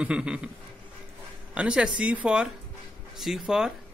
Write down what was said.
Anusha, C for? C for?